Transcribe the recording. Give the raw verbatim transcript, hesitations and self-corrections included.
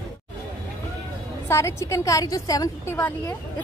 सारे चिकनकारी जो seven fifty वाली है।